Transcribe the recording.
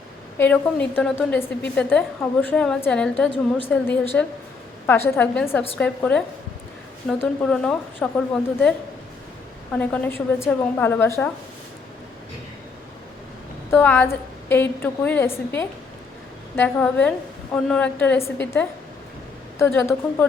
এরকম নিত্য নতুন রেসিপি পেতে অবশ্যই আমার চ্যানেলটা ঝুমুর হেলদি হেসেল পাশে থাকবেন সাবস্ক্রাইব করে। নতুন পুরনো সকল বন্ধুদের অনেক অনেক শুভেচ্ছা এবং ভালোবাসা। তো আজ এইটুকুই রেসিপি, দেখা হবে অন্য একটা রেসিপিতে। তো যতক্ষণ।